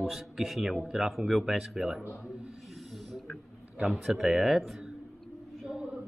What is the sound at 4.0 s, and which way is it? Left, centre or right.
Speech, centre.